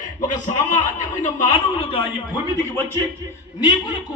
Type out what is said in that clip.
ఒక సామాన్యమైన మానవులుగా ఈ భూమి మీదకి వచ్చి నీ కొరకు.